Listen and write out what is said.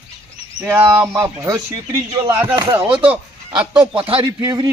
તે આ માં ભયો છેતરી ગયો લાગે છે. હવે તો આ તો પથારી ફેવરી.